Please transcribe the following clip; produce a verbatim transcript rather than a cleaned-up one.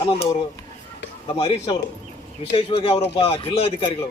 ಆನಂದ್ ಅವರು, ನಮ್ಮ ಹರೀಶ್ ಅವರು, ವಿಶೇಷವಾಗಿ ಅವರೊಬ್ಬ ಜಿಲ್ಲಾಧಿಕಾರಿಗಳು.